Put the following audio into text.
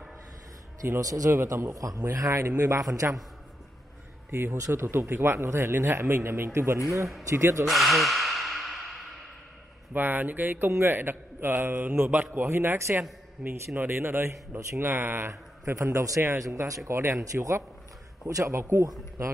Thì nó sẽ rơi vào tầm độ khoảng 12 đến 13%. Thì hồ sơ thủ tục thì các bạn có thể liên hệ mình để mình tư vấn chi tiết rõ ràng hơn. Và những cái công nghệ nổi bật của Hyundai Accent mình xin nói đến ở đây, đó chính là về phần đầu xe chúng ta sẽ có đèn chiếu góc hỗ trợ vào cua. Đó.